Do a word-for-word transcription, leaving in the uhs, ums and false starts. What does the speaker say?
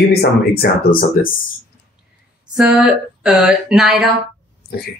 Give me some examples of this. So, uh, Naira. Okay.